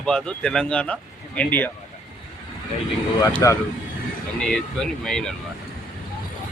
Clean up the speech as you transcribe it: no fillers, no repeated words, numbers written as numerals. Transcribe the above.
Hyderabad, Telangana, India. Lighting, అద్దాలు అన్నీ వేసుకొని మెయిన్ అన్నమాట.